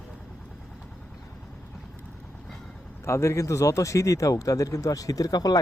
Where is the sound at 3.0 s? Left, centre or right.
Left.